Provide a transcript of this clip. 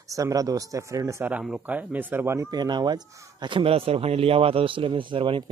सब मेरा दोस्त है, फ्रेंड सारा हम लोग का है। मैं शेरवानी पहना हुआ आज, आखिर मेरा शेरवानी लिया हुआ था, उसलिए मैं शेरवानी।